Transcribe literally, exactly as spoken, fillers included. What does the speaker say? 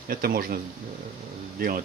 Это можно сделать.